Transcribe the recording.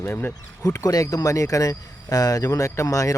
এমনি হুট করে একদম মানে এখানে যেমন একটা মায়ের।